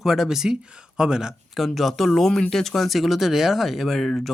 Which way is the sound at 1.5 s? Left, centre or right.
Centre.